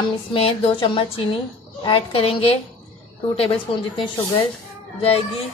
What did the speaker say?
हम इसमें 2 चम्मच चीनी ऐड करेंगे, 2 टेबलस्पून जितनी शुगर जाएगी।